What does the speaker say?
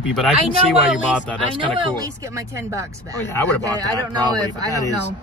But I can see why you bought that. That's kind of cool. I know I'll at least get my $10 back. Oh yeah, I would have bought that. I don't know if I don't know.